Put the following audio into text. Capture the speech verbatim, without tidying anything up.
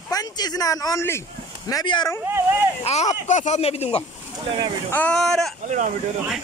पंच स्नान ओनली। मैं भी आ रहा हूँ, आपका साथ मैं भी दूंगा। और।